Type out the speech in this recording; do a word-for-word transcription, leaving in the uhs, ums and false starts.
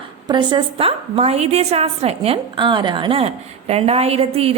പ്രശസ്ത വൈദ്യശാസ്ത്രജ്ഞൻ ആരാണ്? രണ്ടായിരത്തി.